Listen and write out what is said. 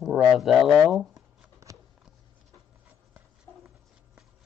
Ravello.